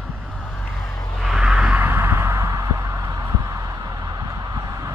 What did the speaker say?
(no speech)